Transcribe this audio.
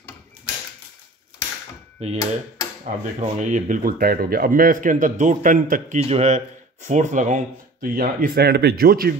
तो ये आप देख रहे होंगे ये बिल्कुल टाइट हो गया। अब मैं इसके अंदर 2 टन तक की जो है फोर्स लगाऊं तो यहाँ इस एंड पे जो चीज़।